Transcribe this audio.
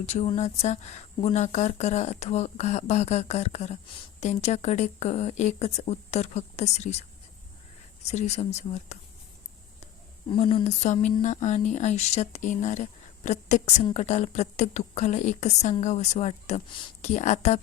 जीवनाचा गुणाकार करा अथवा भागाकार करा, त्यांच्याकडे एकच उत्तर, फक्त श्री श्री स्वामी समर्थ. म्हणून स्वामींना आणि आयुष्यात येणाऱ्या प्रत्येक संकटाला, प्रत्येक दुःखाला एकच सांगावंसं वाटतं की आता.